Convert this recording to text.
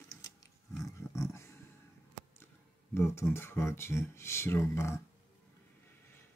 Dobrze, o. Dotąd wchodzi śruba.